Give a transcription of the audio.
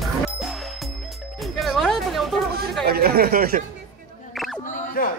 やばい、笑うとね、音が落ちるからやめて。じゃあ。